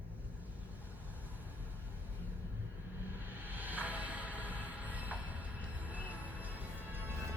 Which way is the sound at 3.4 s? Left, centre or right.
Right.